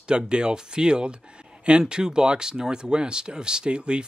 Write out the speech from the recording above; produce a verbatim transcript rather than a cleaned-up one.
Dugdale Field and two blocks northwest of Stately.